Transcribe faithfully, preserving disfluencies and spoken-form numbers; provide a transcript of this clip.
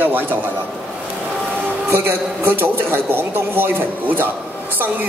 一位就係啦。佢嘅佢祖籍係廣東開平古鎮，生於。